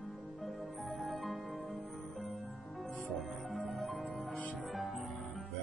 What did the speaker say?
Format the sheet. And that.